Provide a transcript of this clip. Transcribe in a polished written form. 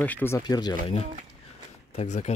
Weź tu zapierdzielaj, nie? Tak za